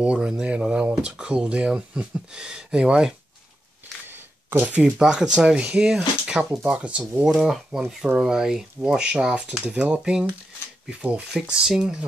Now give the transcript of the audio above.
Water in there and I don't want it to cool down. Anyway, got a few buckets over here, a couple of buckets of water, one for a wash after developing before fixing.